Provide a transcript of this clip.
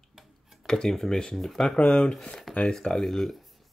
Got the information in the background, and it's got a little